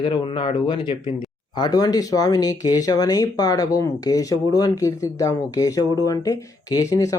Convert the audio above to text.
దగ్గర ఉన్నాడు అని చెప్పింది. అటువంటి స్వామిని కేశవనై పాడవం, కేశవుడు అని కీర్తిద్దాము. కేశవుడు అంటే కేశిని.